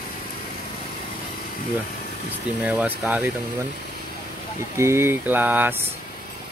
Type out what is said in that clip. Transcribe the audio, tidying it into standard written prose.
Wah, istimewa sekali teman-teman. Iki kelas.